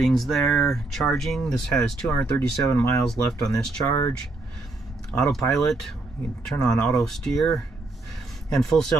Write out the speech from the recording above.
Things there. Charging. This has 237 miles left on this charge. Autopilot, you can turn on auto steer, and full self.